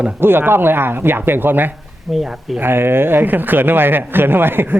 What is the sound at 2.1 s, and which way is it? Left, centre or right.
Speech, centre.